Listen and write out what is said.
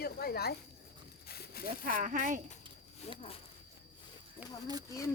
เยอะไปไหน เดี๋ยวผ่าให้ เดี๋ยวค่ะ เดี๋ยวทำให้กิน